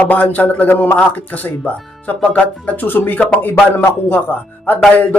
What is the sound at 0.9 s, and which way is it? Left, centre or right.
Speech, left.